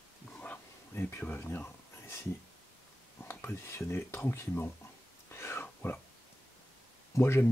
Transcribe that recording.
Voilà. Et puis on va venir ici positionner tranquillement. Voilà. Moi j'aime.